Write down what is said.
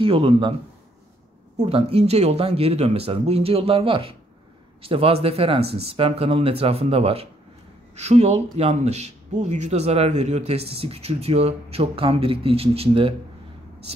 Yolundan buradan ince yoldan geri dönmesi lazım. Bu ince yollar var. İşte vaz deferensin sperm kanalının etrafında var. Şu yol yanlış. Bu vücuda zarar veriyor, testisi küçültüyor. Çok kan biriktiği için içinde.